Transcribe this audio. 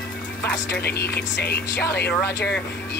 Faster than you can say Jolly Roger,